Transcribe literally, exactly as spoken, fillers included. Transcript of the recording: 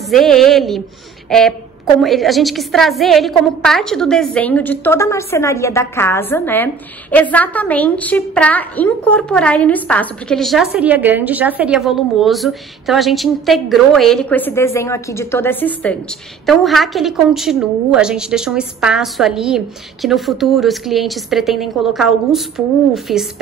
Ele, é, como a gente quis trazer ele como parte do desenho de toda a marcenaria da casa, né? Exatamente para incorporar ele no espaço, porque ele já seria grande, já seria volumoso, então a gente integrou ele com esse desenho aqui de toda essa estante. Então o rack ele continua, a gente deixou um espaço ali que no futuro os clientes pretendem colocar alguns puffs.